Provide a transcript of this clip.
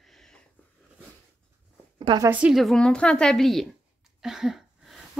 Pas facile de vous montrer un tablier.